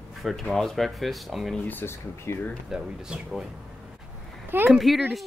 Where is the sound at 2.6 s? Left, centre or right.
Centre.